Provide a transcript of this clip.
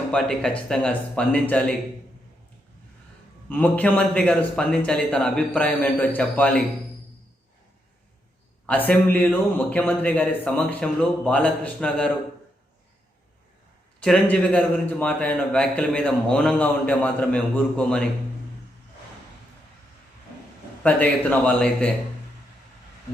Party ఖచ్చితంగా స్పందించాలి. ముఖ్యమంత్రి గారు స్పందించాలి, తన అభిప్రాయం ఏంటో చెప్పాలి. అసెంబ్లీలో ముఖ్యమంత్రి గారి సమక్షంలో బాలకృష్ణ గారు చిరంజీవి గారి గురించి మాట్లాడిన వ్యాఖ్యల మీద మౌనంగా ఉంటే మాత్రం మేము ఊరుకోమని పెద్ద ఎత్తున వాళ్ళైతే.